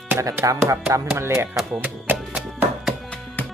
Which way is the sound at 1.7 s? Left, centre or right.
Right.